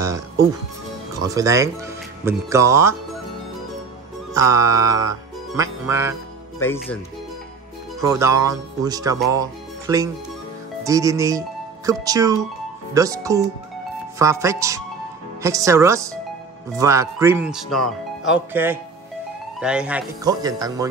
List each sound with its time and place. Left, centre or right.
1.2 s speech: centre
4.3 s music: centre
6.6 s speech: centre
8.0 s speech: centre